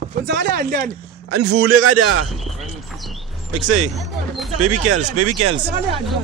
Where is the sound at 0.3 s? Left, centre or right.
Right.